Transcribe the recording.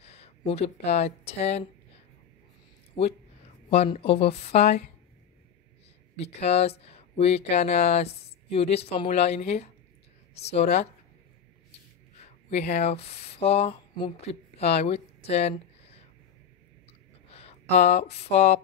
Multiply 10 with 1 over 5, because we can use this formula in here, so that we have 4 multiplied with 10, 4.